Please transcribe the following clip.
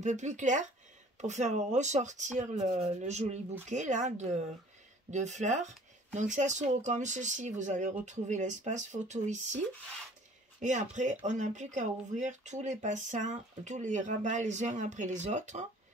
Peu plus clair pour faire ressortir le joli bouquet là de fleurs. Donc ça s'ouvre comme ceci, vous allez retrouver l'espace photo ici. Et après, on n'a plus qu'à ouvrir tous les passants, tous les rabats les uns après les autres.